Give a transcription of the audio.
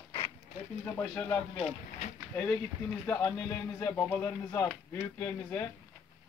Hepinize başarılar diliyorum. Eve gittiğinizde annelerinize, babalarınıza, büyüklerinize.